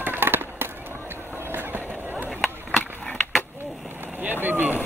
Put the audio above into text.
Yeah, baby.